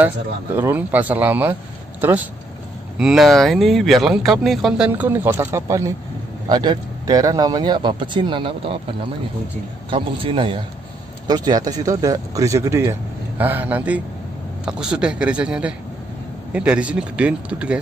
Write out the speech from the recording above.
Pasar Lama. Turun Pasar Lama. Terus, nah ini biar lengkap nih kontenku nih, kota kapan nih. Ada daerah namanya apa? Pecinan atau apa namanya? Kampung Cina. Kampung Cina ya. Terus di atas itu ada gereja gede ya. Nah, nanti aku sudah gerejanya deh. Ini dari sini gede itu guys.